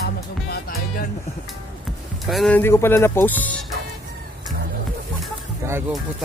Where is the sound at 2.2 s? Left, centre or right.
Centre.